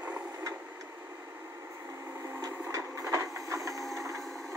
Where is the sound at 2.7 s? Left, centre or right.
Right.